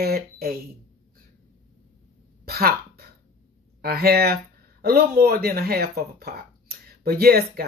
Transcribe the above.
A pop, a half, a little more than a half of a pop. But yes, guys.